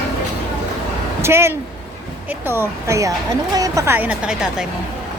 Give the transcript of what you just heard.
Chel, ito, kaya, ano kaya pakain at kay tatay mo?